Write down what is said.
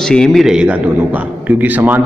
Same ही रहेगा दोनों का, क्योंकि समान।